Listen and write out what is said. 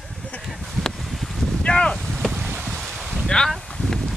Ja! Ja.